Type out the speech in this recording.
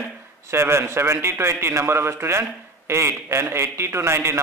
7, 70 to 80 number of student 8, and 80 to 90.